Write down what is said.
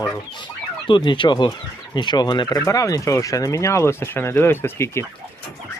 Тут нічого не прибирав, нічого ще не мінялося, ще не дивився, скільки.